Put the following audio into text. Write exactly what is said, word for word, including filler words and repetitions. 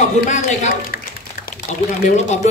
ขอบคุณมากเลยครับ ขอบคุณทางเบลและป๊อปด้วย